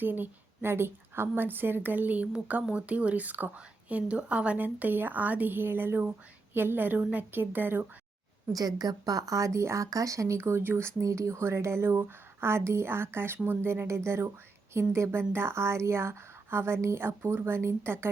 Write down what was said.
ನಡಿ ಅಮ್ಮನ ಸೆರಗಲ್ಲಿ ಮುಖ ಮೂತಿ ಒರೆಸ್ಕೊ ಎಂದು ಅವನಂತೆಯೇ ಆದಿ ಹೇಳಲು ಎಲ್ಲರೂ ನಕ್ಕಿದ್ದರು. ಜಗ್ಗಪ್ಪ ಆದಿ ಆಕಾಶನಿಗೂ ಜ್ಯೂಸ್ ನೀಡಿ ಹೊರಡಲು ಆದಿ ಆಕಾಶ್ ಮುಂದೆ ನಡೆದರು. ಹಿಂದೆ ಬಂದ ಆರ್ಯ, ಅವನಿ, ಅಪೂರ್ವ ನಿಂತ.